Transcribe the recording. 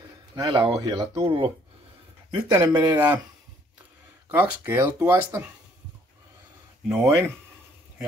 Näillä ohjeilla tullut. Nyt tänne menee nämä kaksi keltuaista. Noin. Ja